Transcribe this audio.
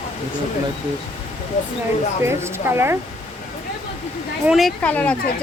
এটা light paste. Light paste colour, অনেক colour আছে।